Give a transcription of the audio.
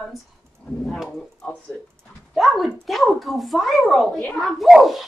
I won't. I'll sit. That would go viral. Yeah. Woo!